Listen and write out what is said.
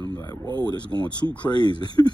I'm like, whoa, that's going too crazy.